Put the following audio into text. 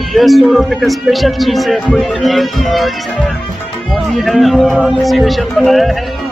ये 100 रुपये का स्पेशल चीज़ है, कोई इसमें वो नहीं है, स्पेशल बनाया है।